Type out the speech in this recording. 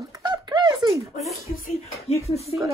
Look at that, crazy. Oh look, you can see.